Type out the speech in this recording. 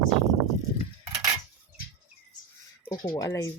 โอ้โห อะไร